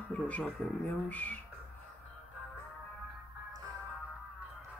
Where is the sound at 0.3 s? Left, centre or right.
Centre.